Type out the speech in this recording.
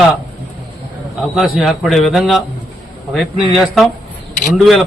అవకాశం ఏర్పడే విధంగా ప్రయత్నం చేస్తాం. 2000.